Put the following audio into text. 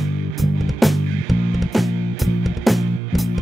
(no speech)